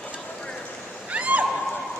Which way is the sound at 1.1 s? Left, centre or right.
Right.